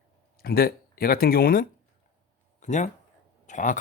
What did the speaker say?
근데 얘 같은 경우는 그냥 정확하게.